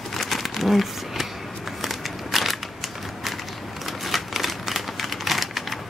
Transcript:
Let's see.